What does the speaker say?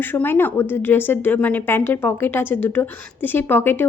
সময় না ওদের ড্রেসের মানে প্যান্টের পকেট আছে দুটো, তো সেই পকেটে।